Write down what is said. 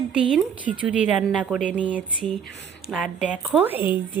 দিন খিচুড়ি রান্না করে নিয়েছি। আর দেখো এই যে।